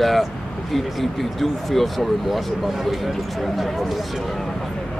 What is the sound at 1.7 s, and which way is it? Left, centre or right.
Speech, centre.